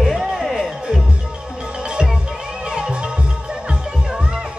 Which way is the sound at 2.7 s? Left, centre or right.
Centre.